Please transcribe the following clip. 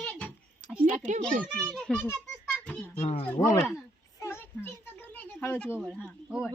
अशी साखर ठेवायची. हा, ओवळा. हा. हळूच ओवळ, हा ओवळ.